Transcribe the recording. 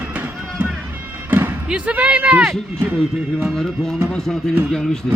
Yusuf Eymen. Beşik iki boyu pehlivanları puanlama saatiniz gelmiştir.